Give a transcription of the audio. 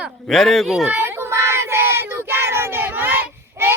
Very good. Kumar से तू क्या रोंडे मोय।